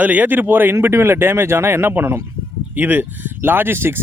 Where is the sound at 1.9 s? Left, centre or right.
Right.